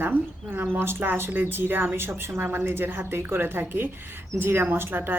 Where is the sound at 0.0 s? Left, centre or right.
Right.